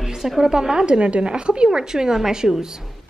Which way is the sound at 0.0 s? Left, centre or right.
Centre.